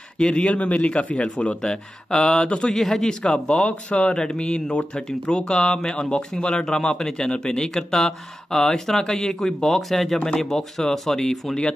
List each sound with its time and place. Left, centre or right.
0.2 s speech: left
1.6 s speech: centre
2.7 s speech: centre
3.2 s speech: left
4.2 s speech: centre